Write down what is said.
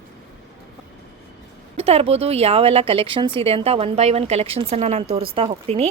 ನೋಡ್ತಾ ಇರ್ಬೋದು ಯಾವೆಲ್ಲ ಕಲೆಕ್ಷನ್ಸ್ ಇದೆ ಅಂತ. One by one ಕಲೆಕ್ಷನ್ಸನ್ನು ನಾನು ತೋರಿಸ್ತಾ ಹೋಗ್ತೀನಿ.